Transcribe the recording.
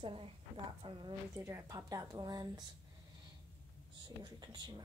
That I got from the movie theater. I popped out the lens. See if you can see my